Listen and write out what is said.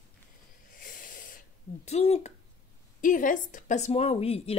Donc, il reste, Passe-moi, oui, il